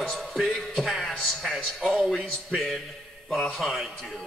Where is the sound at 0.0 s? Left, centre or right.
Centre.